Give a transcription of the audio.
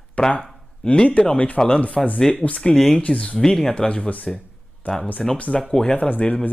para, literalmente falando, fazer os clientes virem atrás de você. Tá? Você não precisa correr atrás deles, mas